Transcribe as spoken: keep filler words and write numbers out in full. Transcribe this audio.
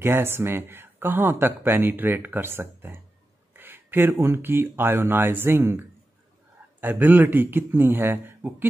Gas में कहाँ तक पेनिट्रेट कर सकते हैं, फिर उनकी आयोनाइजिंग एबिलिटी कितनी है, वो।